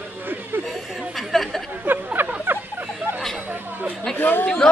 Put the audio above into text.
I can't do it.